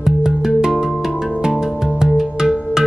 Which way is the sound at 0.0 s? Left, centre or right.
Centre.